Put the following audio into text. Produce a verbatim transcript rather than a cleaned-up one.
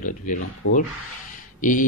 de Vilankulo. E.